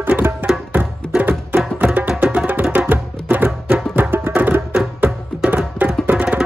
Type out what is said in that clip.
(no speech)